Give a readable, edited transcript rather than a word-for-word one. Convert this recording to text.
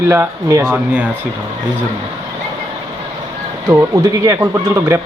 নিয়ে আসে। নিয়ে আসি এই জন্য। তো ওদেরকে কি এখন পর্যন্ত গ্রেপ্তার?